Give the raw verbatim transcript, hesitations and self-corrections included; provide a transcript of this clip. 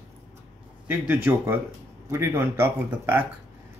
Take the joker, put it on top of the pack.